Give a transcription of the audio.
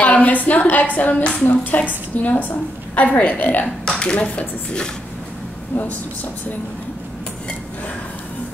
I don't miss no ex, I don't miss no text. You know that song? I've heard of it. Yeah. Dude, my foot's asleep. Well, stop sitting on it.